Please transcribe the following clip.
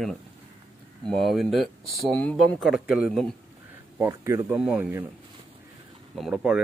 മാവിന്റെ സ്വന്തം കടക്കൽ നിന്നും പറക്കിയെടുത്ത മാങ്ങയാണ്. നമ്മുടെ പഴയ.